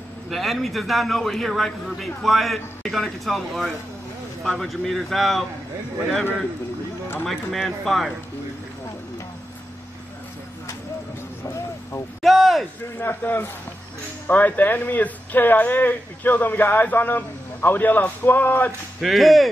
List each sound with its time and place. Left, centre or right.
0.3 s a man's voice: centre
7.2 s a man's voice: centre
12.2 s a sound: centre
13.0 s speech: left
18.9 s a man's voice: centre